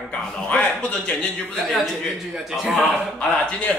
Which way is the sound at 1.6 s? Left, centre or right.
Centre.